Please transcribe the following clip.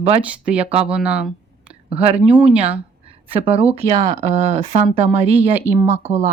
Бачите, яка вона гарнюня. Це парокія Санта Марія.